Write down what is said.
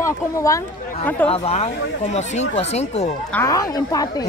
¿Cómo van? ¿Cuánto? Ah, van como 5-5. Ah, empate.